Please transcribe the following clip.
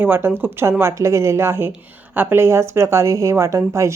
हे वाटण खूप छान वाटलं गेलेलं आहे. आपल्या ह्याच प्रकारे हे वाटण पाहिजे.